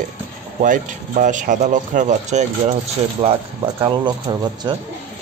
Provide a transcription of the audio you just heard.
White বা সাদা লক্ষার বাচ্চা, এক জোড়া হচ্ছে ব্ল্যাক বা কালো লক্ষার বাচ্চা।